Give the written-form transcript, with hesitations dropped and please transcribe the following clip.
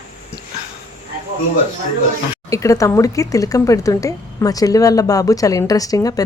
ఇక్కడ తమ్ముడికి తిలకం పెడుతుంటే మా చెల్లి వాళ్ళ బాబు చాలా ఇంట్రెస్టింగ్గా.